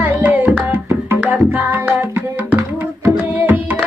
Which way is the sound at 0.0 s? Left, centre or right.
Right.